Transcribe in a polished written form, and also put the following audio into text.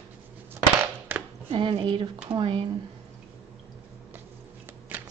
And Eight of Coin.